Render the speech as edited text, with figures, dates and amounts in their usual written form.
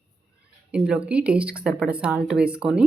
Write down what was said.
ఇందులోకి టేస్ట్కి సరిపడా సాల్ట్ వేసుకొని.